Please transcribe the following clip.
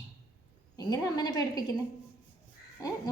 എങ്ങനെ അമ്മനെ പേടിപ്പിക്കുന്നത്?